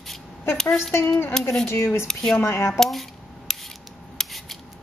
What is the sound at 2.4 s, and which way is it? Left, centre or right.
Speech, left.